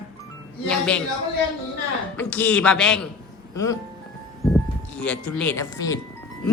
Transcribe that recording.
ยังแบง แล้วมันเรียนหนีน่ะ มันขี่บ่แบง เอียทุเรศอะเฟน